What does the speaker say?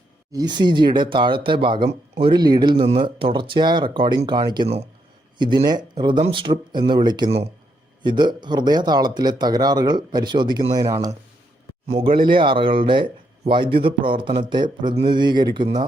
ECGയുടെ താഴത്തെ ഭാഗം ഒരു ലീഡിൽ നിന്ന് തുടർച്ചയായ റെക്കോർഡിംഗ് കാണിക്കുന്നു. ഇതിനെ റിതം സ്ട്രിപ്പ് എന്ന് വിളിക്കുന്നു. ഇത് ഹൃദയതാളത്തിലെ തകരാറുകൾ പരിശോധിക്കുന്നതിനാണ്. മുകളിലെ അറകളുടെ വൈദ്യുത പ്രവർത്തനത്തെ പ്രതിനിധീകരിക്കുന്ന.